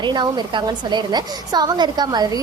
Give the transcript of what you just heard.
மரீனாவும் இருக்காங்கன்னு சொல்லியிருந்தேன். ஸோ அவங்க இருக்க மாதிரி.